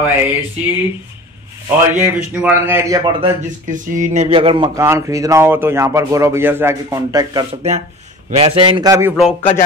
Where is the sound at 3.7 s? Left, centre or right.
Right; by 9.1 s centre.